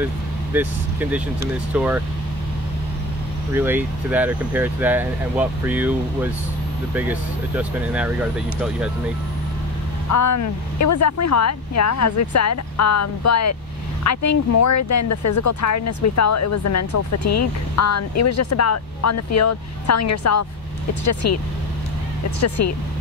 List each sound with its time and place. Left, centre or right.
0.0 s vehicle: centre
1.7 s speech: centre
3.5 s speech: centre
10.0 s speech: left
22.6 s speech: left